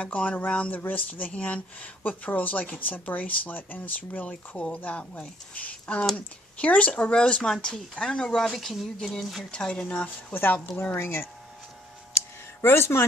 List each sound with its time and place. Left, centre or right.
0.0 s speech: left
1.3 s speech: left
8.5 s speech: centre
9.5 s speech: centre
10.0 s speech: left
12.6 s speech: left